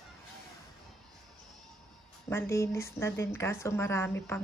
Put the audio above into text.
Malinis na din kaso marami pang